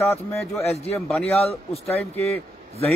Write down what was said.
साथ में जो एसडीएम बनिहाल उस टाइम के।